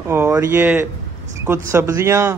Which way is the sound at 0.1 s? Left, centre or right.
Centre.